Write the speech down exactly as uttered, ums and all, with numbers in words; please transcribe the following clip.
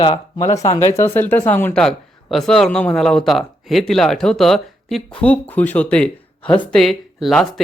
मला सांगायचं असेल तर सांगून टाक, असं अर्णव म्हणाला होता. हे तिला आठवतं. ती खूप खुश होते, हसते, लाजते.